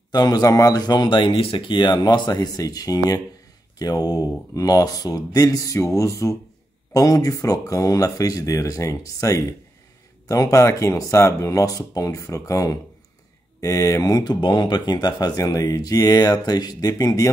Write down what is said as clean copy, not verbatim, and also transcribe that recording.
Então, meus amados, vamos dar início aqui à nossa receitinha, que é o nosso delicioso pão de flocão na frigideira, gente. Isso aí. Então, para quem não sabe, o nosso pão de flocão é muito bom para quem está fazendo aí dietas, dependendo.